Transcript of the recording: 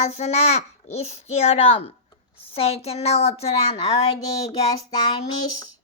İstiyorum. Sırtında oturan ördeği göstermiş.